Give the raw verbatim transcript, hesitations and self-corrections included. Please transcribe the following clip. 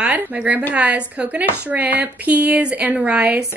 My grandpa has coconut shrimp, peas, and rice.